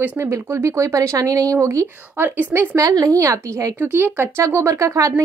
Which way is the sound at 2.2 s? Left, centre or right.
Right.